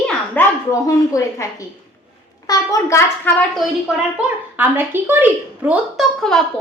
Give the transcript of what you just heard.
আমরা গ্রহণ করে থাকি। তারপর গাছ খাবার তৈরি করার পর আমরা কি করি? প্রত্যক্ষ বা